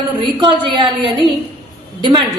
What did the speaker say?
Recall చేయాలి అని demand.